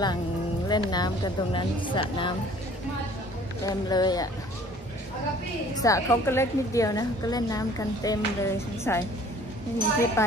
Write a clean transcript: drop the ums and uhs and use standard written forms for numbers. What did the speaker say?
รั่งเล่นน้ำกันตรงนั้นสระน้ำ เต็มเลยอ่ะ สระเขาก็เล็กนิดเดียวนะก็เล่นน้ำกันเต็มเลยสงสัย ไม่มีที่ไป